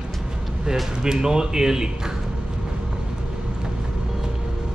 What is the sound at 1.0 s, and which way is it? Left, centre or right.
Speech, centre.